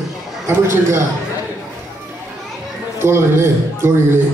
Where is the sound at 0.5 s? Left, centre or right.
Right.